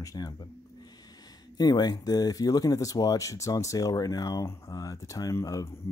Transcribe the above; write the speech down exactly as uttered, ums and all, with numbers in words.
Understand, but anyway, the, if you're looking at this watch, it's on sale right now. Uh, at the time of